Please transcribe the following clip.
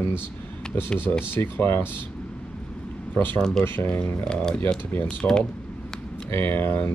This is a C-class thrust arm bushing yet to be installed, and